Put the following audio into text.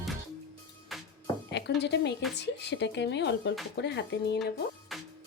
এখন যেটা মেখেছি সেটাকে আমি অল্প অল্প করে হাতে নিয়ে নেব।